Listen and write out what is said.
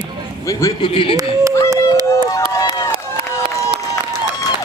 Вы купили мир.